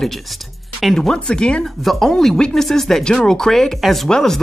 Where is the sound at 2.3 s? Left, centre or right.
Centre.